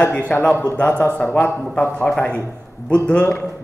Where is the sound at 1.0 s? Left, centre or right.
Left.